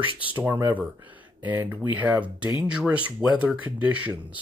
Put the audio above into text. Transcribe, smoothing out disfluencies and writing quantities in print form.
Storm ever. And we have dangerous weather conditions.